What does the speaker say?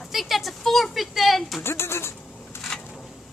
I think that's a forfeit then.